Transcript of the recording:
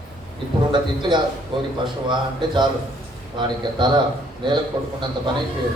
ఇప్పుడున్న తిట్లు కాదు. కోరి పశువా అంటే చాలు, వాడికి తల నేలకు కొట్టుకున్నంత పని అయిపోయేది.